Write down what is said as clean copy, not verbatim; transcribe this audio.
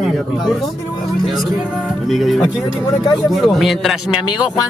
¿Por dónde le voy a dar vuelta a la izquierda? Aquí no hay ninguna calle, amigo. Mientras mi amigo Juan